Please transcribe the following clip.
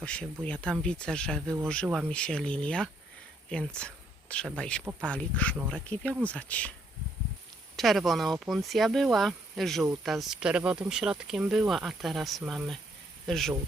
To się buja. Tam widzę, że wyłożyła mi się lilia, więc trzeba iść po palik, sznurek i wiązać. Czerwona opuncja była, żółta z czerwonym środkiem była, a teraz mamy żółtą.